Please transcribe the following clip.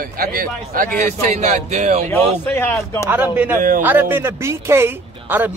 I get his take not damn whoa. Say how it's gonna go. I done been to BK. I done